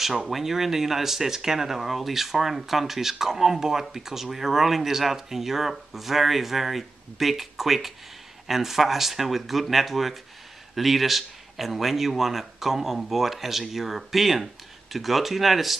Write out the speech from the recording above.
So when you're in the United States, Canada, or all these foreign countries, come on board, because we are rolling this out in Europe very, very big, quick and fast, and with good network leaders. And when you want to come on board as a European to go to the United